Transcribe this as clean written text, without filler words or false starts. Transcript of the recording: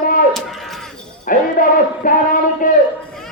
ఐదవ స్థానానికి.